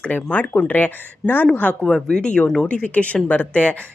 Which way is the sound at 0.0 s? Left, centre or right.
Left.